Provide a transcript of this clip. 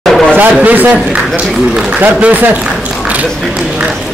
Sir please sir, sir please sir.